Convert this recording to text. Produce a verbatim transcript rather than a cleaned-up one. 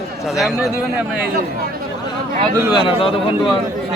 এমনি দিবেন, এমনি এই যে তুলবে না ততক্ষণ।